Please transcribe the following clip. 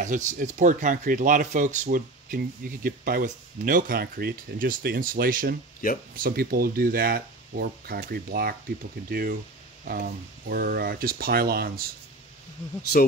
So it's poured concrete. A lot of folks you could get by with no concrete and just the insulation. Yep. Some people will do that, or concrete block people can do, or just pylons. So.